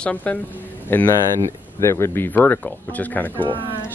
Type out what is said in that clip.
Something, and then that would be vertical, which is kind of cool.